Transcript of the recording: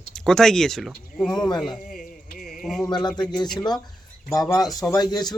কোথায় গিয়েছিল? কুম্ভ মেলা, কুম্ভ মেলাতে গিয়েছিল। বাবা সবাই গিয়েছিল।